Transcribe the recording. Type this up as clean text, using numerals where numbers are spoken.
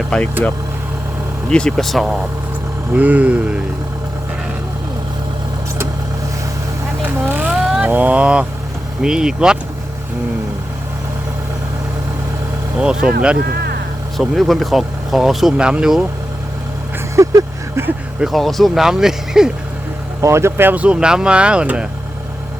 ไปเกือบ 20 กระสอบเว้ย อันนี้มือ อ๋อ มีอีกล็อต โอ้ สมแล้วที่ สมที่เพิ่นไปขอเขาสูบน้ำอยู่ ไปขอเขาสูบน้ำนี่ ขอจะแป๊มสูบน้ำมาเพิ่นน่ะ